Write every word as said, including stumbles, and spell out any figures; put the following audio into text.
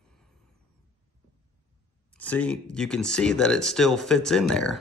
See, you can see that it still fits in there.